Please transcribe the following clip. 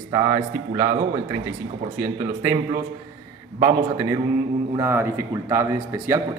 Está estipulado el 35% en los templos. Vamos a tener una dificultad especial porque